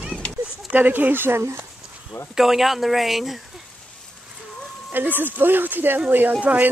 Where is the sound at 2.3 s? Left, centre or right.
Centre.